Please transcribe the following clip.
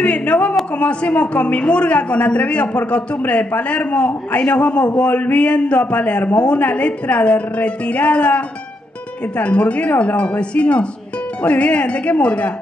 Bien, nos vamos como hacemos con mi murga, con Atrevidos por Costumbre de Palermo. Ahí nos vamos volviendo a Palermo. Una letra de retirada. ¿Qué tal, murgueros, los vecinos? Muy bien, ¿de qué murga?